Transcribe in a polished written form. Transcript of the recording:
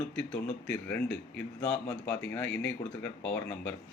392. இதுதான் வந்து பார்த்தீங்கன்னா இன்றைக்கி கொடுத்துருக்கிற பவர் நம்பர்.